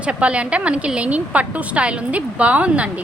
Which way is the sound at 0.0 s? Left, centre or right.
Centre.